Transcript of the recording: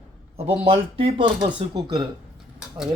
അപ്പോൾ multi purpose cooker. അങ്ങനെ.